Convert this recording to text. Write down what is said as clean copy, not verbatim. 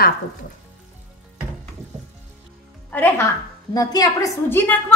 તાપ ઉપર. અરે હા, નથી આપણે સૂજી નાખવા.